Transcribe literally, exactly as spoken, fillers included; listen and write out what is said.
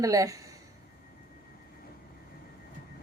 അല്ലേ?